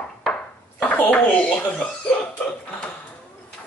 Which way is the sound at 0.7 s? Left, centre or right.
Left.